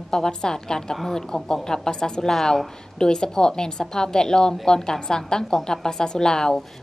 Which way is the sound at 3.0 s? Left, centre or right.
Centre.